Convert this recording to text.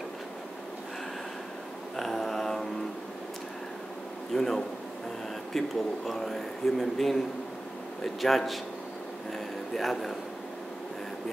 People or a human being judge the other.